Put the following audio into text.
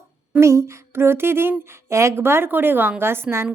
আমি প্রতিদিন একবার করে গঙ্গা স্নান।